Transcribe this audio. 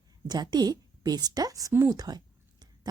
যাতে পেস্টটা স্মুথ হয়।